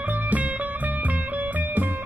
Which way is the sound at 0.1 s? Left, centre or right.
Right.